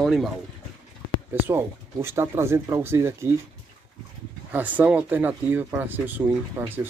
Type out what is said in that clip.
Animal. Pessoal, vou estar trazendo para vocês aqui ração alternativa para seus suínos, para seus